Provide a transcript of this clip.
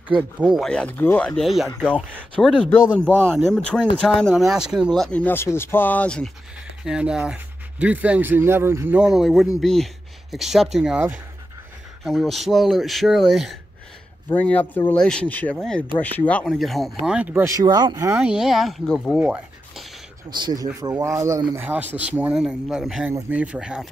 Good boy, that's good. There you go. So we're just building bond in between the time that I'm asking him to let me mess with his paws and do things he never normally wouldn't be accepting of. And we will slowly but surely bring up the relationship. I need to brush you out when I get home, huh? I have to brush you out, huh? Yeah. Good boy. So we'll sit here for a while. I let him in the house this morning and let him hang with me for half